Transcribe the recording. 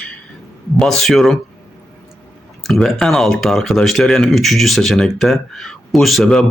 Basıyorum. Ve en altta arkadaşlar, yani üçüncü seçenekte USB.